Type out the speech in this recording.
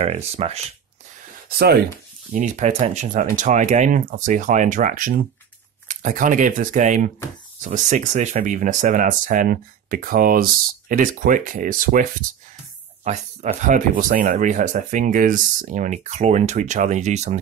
There it is, smash. So you need to pay attention to that entire game. Obviously, high interaction. I kind of gave this game sort of a 6-ish, maybe even a 7 out of 10, because it is quick, it is swift. I've heard people saying that it really hurts their fingers, you know, when you claw into each other and you do some